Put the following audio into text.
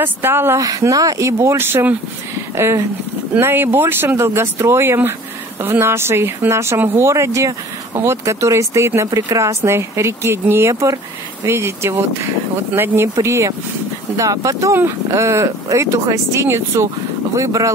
Стала наибольшим долгостроем в нашем городе, вот, который стоит на прекрасной реке Днепр. Видите, вот на Днепре. Да, потом эту гостиницу выбрал.